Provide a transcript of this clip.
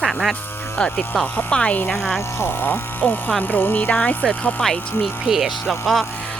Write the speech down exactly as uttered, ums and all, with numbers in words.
สามารถเอ่อติดต่อเข้าไปนะคะ ขอองค์ความรู้นี้ได้search เข้าไปที่มีเพจ แล้วก็